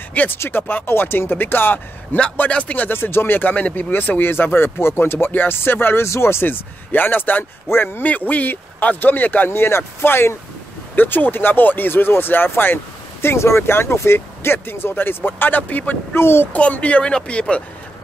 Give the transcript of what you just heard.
Get strict up on our thing too, because not but that thing as I say Jamaica, many people you say we is a very poor country, but there are several resources, you understand, where we as Jamaican may not find the true thing about these resources or find things where we can do for get things out of this, but other people do come there, you know, people.